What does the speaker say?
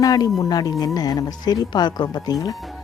கண்ணாடி முன்னாடி நின்று நம்ம சரி பார்க்குறோம் பார்த்தீங்களா?